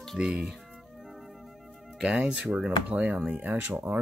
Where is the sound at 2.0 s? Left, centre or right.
Right.